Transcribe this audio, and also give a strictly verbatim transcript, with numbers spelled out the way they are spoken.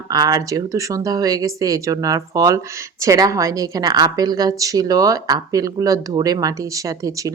আর যেহেতু সন্ধ্যা হয়ে গেছে, এই জন্য আর ফল ছেঁড়া হয়নি। এখানে আপেল গাছ ছিল, আপেলগুলো ধরে মাটির সাথে ছিল।